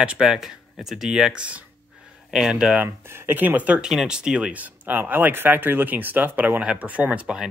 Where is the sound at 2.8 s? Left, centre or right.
Right.